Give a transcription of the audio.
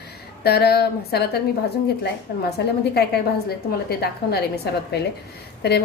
तर मसाला तर मी भाजून घेतला आहे, पण मसाल्यामध्ये काय काय भाजलं आहे तुम्हाला ते दाखवणार आहे मी सर्वात पहिले. तर हे.